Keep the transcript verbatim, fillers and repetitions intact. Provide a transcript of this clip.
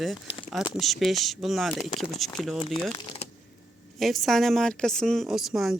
altmış beş, bunlar da iki buçuk kilo oluyor. Efsane markasının Osman.